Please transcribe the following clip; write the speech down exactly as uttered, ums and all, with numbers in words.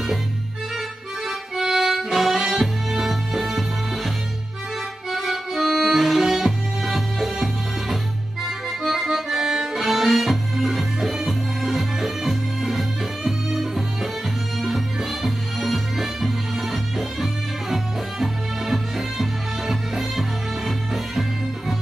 (no speech)